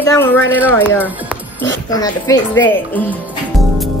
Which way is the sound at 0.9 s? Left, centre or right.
Centre.